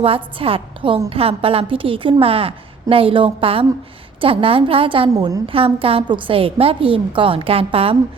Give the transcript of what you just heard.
วัดฉัตรธงธรรมปรัมพิธีขึ้นมาในโรงปั๊ม จากนั้นพระอาจารย์หมุนทำการปลุกเสกแม่พิมพ์ก่อนการปั๊ม